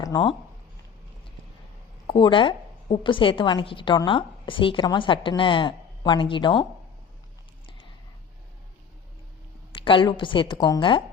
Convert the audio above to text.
வரணும். கூட உப்பு சேர்த்து வணக்கிக்கிட்டோன்னா சீக்கிரமாக சட்டுன்னு வணங்கிடும். கல் உப்பு சேர்த்துக்கோங்க.